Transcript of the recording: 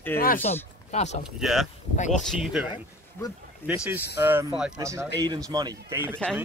Can I have some? Can I have some? Yeah. Thanks. What are you doing? This is Aiden's money. He gave it to me.